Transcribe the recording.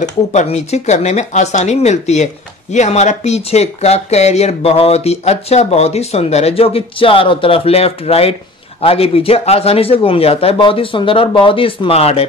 ऊपर नीचे करने में आसानी मिलती है। ये हमारा पीछे का कैरियर बहुत ही अच्छा, बहुत ही सुंदर है, जो कि चारों तरफ लेफ्ट राइट आगे पीछे आसानी से घूम जाता है। बहुत ही सुंदर और बहुत ही स्मार्ट है।